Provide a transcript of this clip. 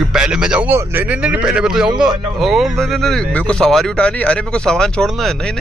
पहले मैं जाऊंगा, नहीं नहीं नहीं, पहले मैं तो जाऊंगा, ओ नहीं नहीं नहीं, मेरे को सवारी उठानी, अरे मेरे को सामान छोड़ना है, नहीं।